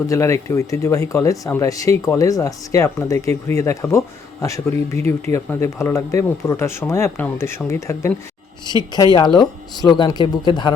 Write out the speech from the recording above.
জেলার একটি ঐতিহ্যবাহী কলেজ। আমরা সেই কলেজ আজকে আপনাদেরকে ঘুরিয়ে দেখাবো। আশা করি ভিডিওটি আপনাদের ভালো লাগবে এবং পুরোটার সময় আপনারা আমাদের সঙ্গেই থাকবেন। শিক্ষাই আলো স্লোগানকে বুকে ধারণ।